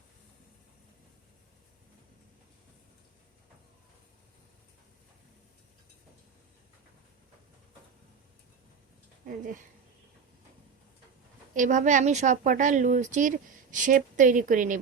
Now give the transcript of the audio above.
এভাবে আমি সব কটা লুচির শেপ তৈরি করে নেব।